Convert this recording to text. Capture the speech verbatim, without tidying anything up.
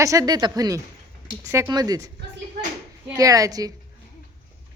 कशात देता फणी? सॅकमध्येच? कसली फणी? केळाची.